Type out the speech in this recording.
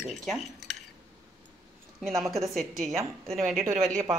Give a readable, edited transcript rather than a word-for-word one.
വയ്ക്കാം. ഇനി നമുക്കിത് സെറ്റ് ചെയ്യാം. ഇതിന് വേണ്ടിയിട്ട് ഒരു വലിയ